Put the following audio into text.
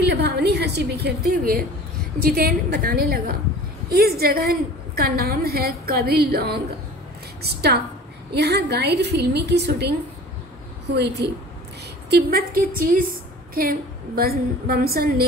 लुभावनी हंसी बिखेरते हुए जितेन बताने लगा, इस जगह का नाम है कवि लॉन्ग स्टॉक। यहाँ गाइड फिल्मी की शूटिंग हुई थी। तिब्बत के चीज के बमसन ने।